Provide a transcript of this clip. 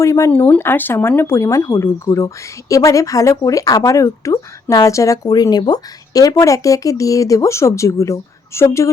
পরিমাণ নুন আর সামান্য পরিমাণ হলুদ গুঁড়ো। এবারে ভালো করে আবারও একটু নাড়াচাড়া করে নেব। এরপর একে একে দিয়ে দেব সবজিগুলো।